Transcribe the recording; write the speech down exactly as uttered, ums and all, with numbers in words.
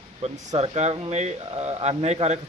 पण सरकारने अ, अन्यायकारक.